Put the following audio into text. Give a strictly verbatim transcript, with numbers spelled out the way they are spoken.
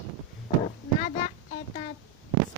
Надо это.